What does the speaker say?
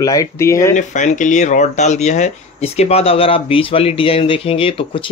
Light दिए हैं, हमने फैन के लिए रॉड डाल दिया है। इसके बाद अगर आप बीच वाली डिजाइन देखेंगे तो कुछ